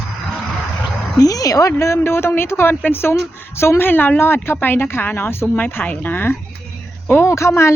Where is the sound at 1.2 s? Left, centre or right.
Left.